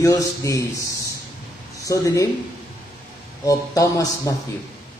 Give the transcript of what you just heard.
Used the pseudonym of Thomas Matthew.